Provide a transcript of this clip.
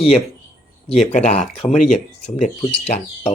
เหยียบกระดาษเขาไม่ได้เหยียบสมเด็จพุทธจารย์โต